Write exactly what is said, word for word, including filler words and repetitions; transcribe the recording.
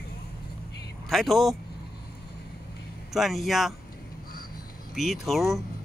抬头，转一下，鼻头。